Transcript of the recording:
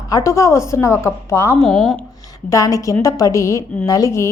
అటుగా వస్తున్న ఒక పాము దాని కింద పడి నలిగి.